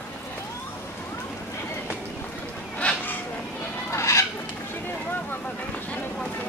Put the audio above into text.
She didn't want one, but maybe she just wants.